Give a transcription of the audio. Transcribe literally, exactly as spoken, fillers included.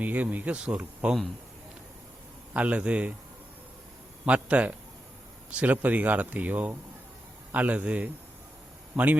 மிக மிக சொற்பம். அல்லது மற்ற சிலப்பதிகாரத்தையோ அல்லது மணி.